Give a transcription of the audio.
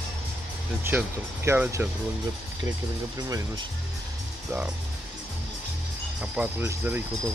În centru, chiar în centru, lângă, cred că lângă primărie, nu știu. Da. La 40 de lei cu tot.